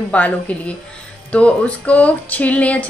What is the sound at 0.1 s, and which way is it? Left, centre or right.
A woman's voice, left.